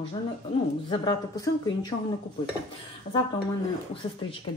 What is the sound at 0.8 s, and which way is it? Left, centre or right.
Speech, centre.